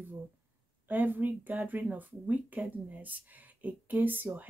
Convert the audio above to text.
Every gathering of wickedness against your